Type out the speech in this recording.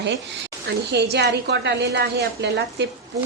आहे. आणि हे जे आरीकॉट आलेलं आहे आपल्याला ते.